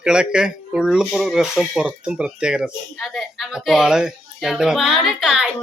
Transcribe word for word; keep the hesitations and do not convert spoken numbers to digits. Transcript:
മക്കളൊക്കെ ഫുള്ള് രസം, പുറത്തും പ്രത്യേക രസം. അതെ. അപ്പൊ ആള് രണ്ട് മക്കൾ ഒരുപാട്.